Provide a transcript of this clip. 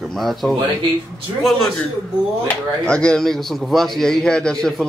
Man, I told you. What, Keith? What liquor? Shit, boy. Liquor right here. I got a nigga some Courvoisier. He had that shit for